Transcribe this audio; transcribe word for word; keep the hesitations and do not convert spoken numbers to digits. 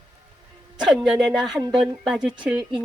천년에나 한 번 마주칠.